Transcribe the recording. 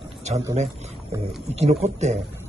ちゃんとね、生き残って。